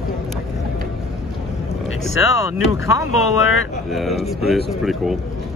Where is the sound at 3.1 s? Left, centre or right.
Left.